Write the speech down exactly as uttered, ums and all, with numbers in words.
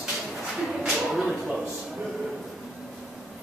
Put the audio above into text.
Really close.